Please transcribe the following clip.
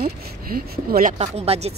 Wala pa akong budget.